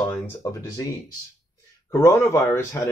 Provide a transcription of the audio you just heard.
Signs of a disease. Coronavirus had